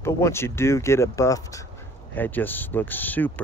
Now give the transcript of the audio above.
But once you do get it buffed, it just looks super